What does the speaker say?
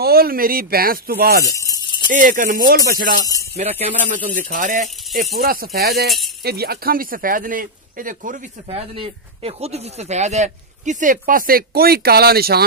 انمول میری بھینس توں بعد ایہہ اک انمول بچھڑا میرا کیمرہ مین تہانوں دکھا رہیا ہے۔ ایہہ پورا سفید ہے، ایہدی اکھاں وی سفید نیں، ایہدے کھر وی سفید نیں، ایہہ خود وی سفید ہے، کسے پاسے کوئی کالا نشان۔